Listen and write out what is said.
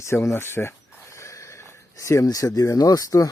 Це у нас ще 70-90.